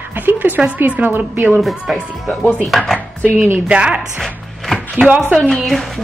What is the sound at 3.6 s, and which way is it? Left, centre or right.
Speech, right.